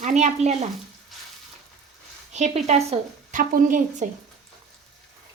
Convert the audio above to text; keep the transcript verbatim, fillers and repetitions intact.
आणि आपल्याला हे पीठ असं थापून घ्यायचं आहे.